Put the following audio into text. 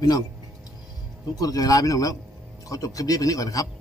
พี่น้อง ทุกคนเกิดลาพี่น้องแล้ว ขอจบคลิปนี้ไปนี้ก่อนนะครับ